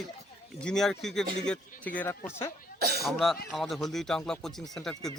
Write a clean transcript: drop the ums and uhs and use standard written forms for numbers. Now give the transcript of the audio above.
Junior cricket লিগের থেকে এরা করছে। আমরা আমাদের হলদি town club coaching centre থেকে।